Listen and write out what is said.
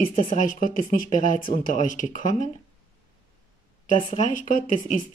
Ist das Reich Gottes nicht bereits unter euch gekommen? Das Reich Gottes ist